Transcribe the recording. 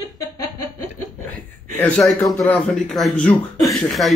En zij komt eraan van, ik krijg bezoek. Ik zeg, ga je